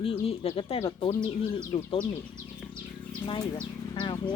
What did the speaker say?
นี่แล้วก็แต่ละต้นนี่นี่นี่ดูต้นนี่ ในละห้าหัว